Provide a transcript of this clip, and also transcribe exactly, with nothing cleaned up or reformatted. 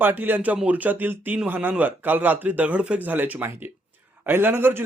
पाटील यांच्या मोर्चातील तीन वाहनांवर काल रात्री दगडफेक झाल्याची माहिती. अहिल्यानगर.